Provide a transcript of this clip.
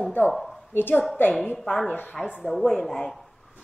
斗，你就等于把你孩子的未来。